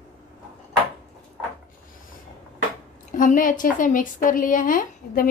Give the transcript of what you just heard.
हमने अच्छे से मिक्स कर लिया है एकदम।